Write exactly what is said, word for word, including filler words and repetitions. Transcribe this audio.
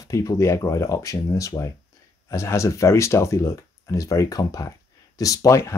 People the EggRider option in this way, as it has a very stealthy look and is very compact, despite